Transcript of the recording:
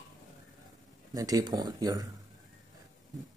Then tap on your.